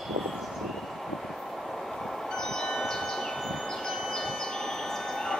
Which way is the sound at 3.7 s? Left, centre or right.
Centre.